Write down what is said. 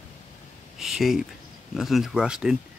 shape. Nothing's rusted.